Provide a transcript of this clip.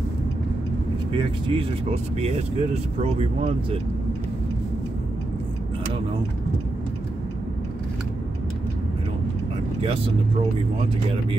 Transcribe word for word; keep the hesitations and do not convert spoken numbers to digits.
These P X Gs are supposed to be as good as the Pro V ones that, I don't know. I don't, I'm guessing the Pro V ones have gotta be